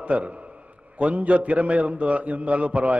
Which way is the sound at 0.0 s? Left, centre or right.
Right.